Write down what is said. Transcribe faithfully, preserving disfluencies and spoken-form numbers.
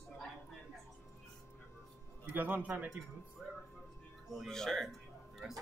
You guys wanna try making moves? Well, you got Sure. The rest.